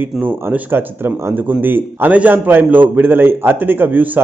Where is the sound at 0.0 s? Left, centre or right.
Right.